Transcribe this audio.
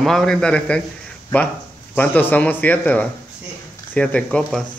Vamos a brindar este año. Va. ¿Cuántos somos? 7, va. Sí. 7 copas.